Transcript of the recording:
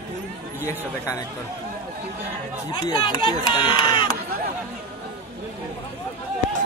ইয়ের সাথে কানেক্ট করো, জিপিএস কানেক্ট করো।